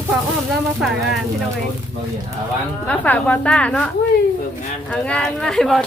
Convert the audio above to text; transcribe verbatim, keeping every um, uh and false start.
พออ้อมแล้วมาฝากงานพี่น้องเอ้ย บ่เรียนตะวัน มาฝากบอต้าเนาะ เพิ่มงาน เอางานมาให้บอ